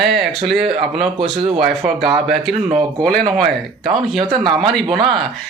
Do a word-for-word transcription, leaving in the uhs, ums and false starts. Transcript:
Actually আপোনালোক কৈছোঁ যে ৱাইফৰ গা বেয়া, কিন্তু নগ'লে নহয়, কাৰণ সিহঁতে নামানিব না।